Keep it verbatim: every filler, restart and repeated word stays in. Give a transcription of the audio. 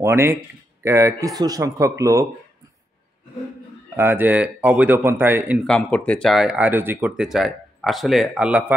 অনেক কিছু সংখ্যক লোক যে অবৈধ পন্থায় ইনকাম করতে চায়, আয় রুজি করতে চায়। আসলে আল্লাহ।